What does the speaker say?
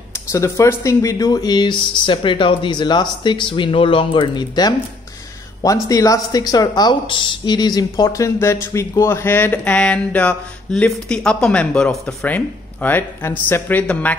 So the first thing we do is separate out these elastics. We no longer need them. Once the elastics are out, it is important that we go ahead and lift the upper member of the frame, all right, and separate the